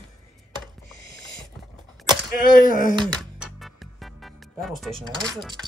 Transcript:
Battlestation, why is it?